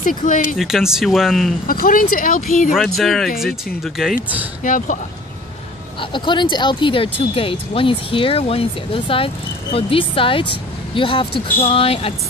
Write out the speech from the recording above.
Basically, You can see one according to LP, there are two right there gates. Exiting the gate. Yeah, according to LP, there are two gates. One is here, one is the other side. For this side, you have to climb at